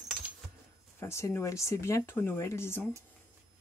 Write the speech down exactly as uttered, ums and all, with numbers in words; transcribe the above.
Enfin, c'est Noël, c'est bientôt Noël, disons.